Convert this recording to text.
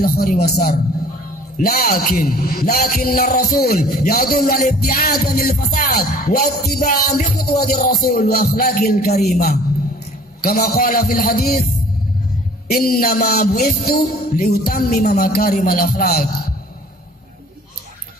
Khairi wasar. Lakin ar-rasul yadullu al ibtiad anil fasad wa ittiba'an bi khutwati rasul wa akhlaqil karimah. Kama qala fil hadis, innama bu'istu liutammima makarimal akhlaq.